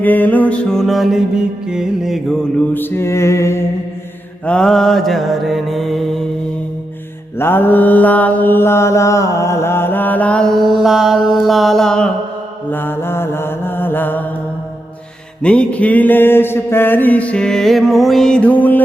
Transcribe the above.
গেল সোনালি বিকেলে গোলু সে আজ আর নেই। লাল লাল লা লা লা লা লাল লাল লা লা লা লা লা লা লা। নিখিলেশ প্যারিসে মইধুল।